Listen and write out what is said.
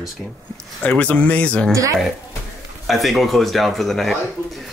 Game. It was amazing. All right. I think we'll close down for the night.